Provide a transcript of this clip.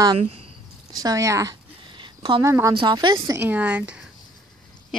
So yeah, call my mom's office and.